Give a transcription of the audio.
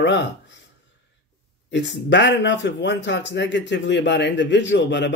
It's bad enough if one talks negatively about an individual, but